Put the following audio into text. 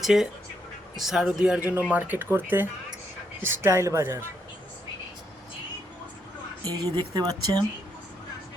শারদীয়ার জন্য মার্কেট করতে স্টাইল বাজার। এই যে দেখতে পাচ্ছেন।